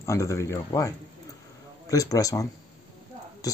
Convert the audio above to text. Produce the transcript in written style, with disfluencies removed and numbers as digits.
Under the video. Why? Please press one.